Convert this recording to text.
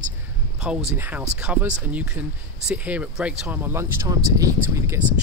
Poles in house covers, and you can sit here at break time or lunchtime to eat, to either get some